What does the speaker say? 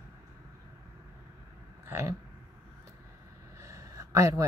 Okay. I had went